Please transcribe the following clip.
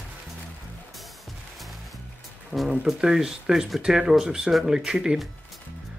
But these potatoes have certainly chitted.